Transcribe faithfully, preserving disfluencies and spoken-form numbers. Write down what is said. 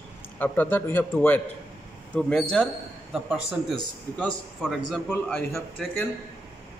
After that we have to wait to measure the percentage, because for example I have taken.